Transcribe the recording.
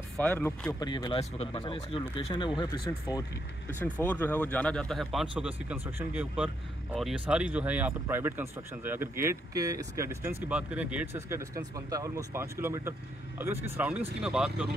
Fire look के ऊपर ये विला इस वक्त बना हुआ है। इसकी जो लोकेशन है वो है प्रीसिंक्ट 4 की। प्रीसिंक्ट 4 जो है वो जाना जाता है 500 गज की कंस्ट्रक्शन के ऊपर और ये सारी जो है यहाँ पर प्राइवेट कंस्ट्रक्शन है। अगर गेट के इसके डिस्टेंस की बात करें, गेट से इसका डिस्टेंस बनता है ऑलमोस्ट 5 किलोमीटर। अगर इसकी सराउंडिंग्स की मैं बात करूँ।